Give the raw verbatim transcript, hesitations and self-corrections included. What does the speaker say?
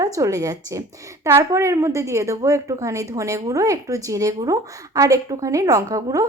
চলে যাচ্ছে। তারপর এর মধ্যে দিয়ে দেবো একটুখানি ধনে গুঁড়ো, একটু জিরে গুঁড়ো আর একটুখানি লঙ্কা গুঁড়ো।